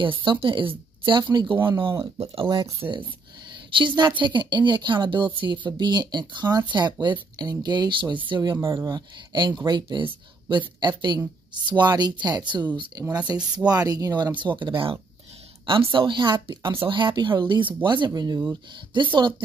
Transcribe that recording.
Yes, something is definitely going on with Alexis. She's not taking any accountability for being in contact with and engaged to a serial murderer and rapist with effing swatty tattoos. And when I say swatty, you know what I'm talking about. I'm so happy her lease wasn't renewed. This sort of